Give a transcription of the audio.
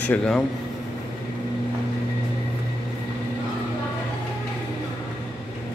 Chegamos.